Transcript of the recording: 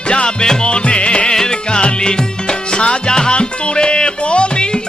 যাবে মনের কালি। শাহজাহান তুরে বলি।